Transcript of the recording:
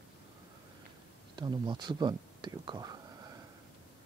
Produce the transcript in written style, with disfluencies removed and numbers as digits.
北の松文っていうか。